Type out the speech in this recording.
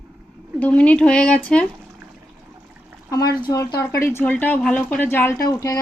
2 minute হয়ে গেছে, আমার ঝোল তরকারির ঝোলটাও ভালো করে জালটা উঠে গেছে।